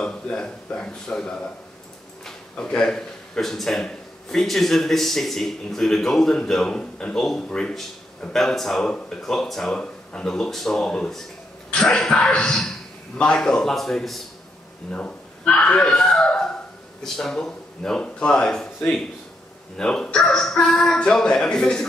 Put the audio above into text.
Yeah, thanks. Sorry about that. Okay. Question 10. Features of this city include a golden dome, an old bridge, a bell tower, a clock tower, and a Luxor obelisk. Creepers! Michael. Las Vegas. No. Chris. Istanbul. No. Clive. Thebes. No. Tony, have you finished the